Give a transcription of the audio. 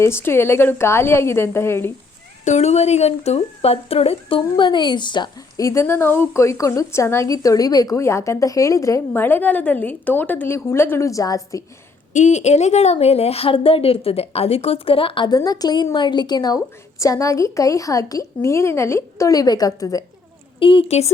ಎಷ್ಟು ಎಲೆಗಳು ಖಾಲಿಯಾಗಿದೆ ಅಂತ ಹೇಳಿ. ತುಳುವರಿಗಂತೂ ಪತ್ರೊಡೆ ತುಂಬಾ ಇಷ್ಟ. ಇದನ್ನು ನಾವು ಕೊಯ್ಕೊಂಡು ಚೆನ್ನಾಗಿ ತೊಳಿಬೇಕು. ಯಾಕಂತ ಹೇಳಿದರೆ ಮಳೆಗಾಲದಲ್ಲಿ ತೋಟದಲ್ಲಿ ಹುಳಗಳು ಜಾಸ್ತಿ. ಈ ಎಲೆಗಳ ಮೇಲೆ ಹರಿದಾಡಿರ್ತದೆ. ಅದಕ್ಕೋಸ್ಕರ ಅದನ್ನು ಕ್ಲೀನ್ ಮಾಡಲಿಕ್ಕೆ ನಾವು ಚೆನ್ನಾಗಿ ಕೈ ಹಾಕಿ ನೀರಿನಲ್ಲಿ ತೊಳಿಬೇಕಾಗ್ತದೆ. ಈ ಕೆಸು.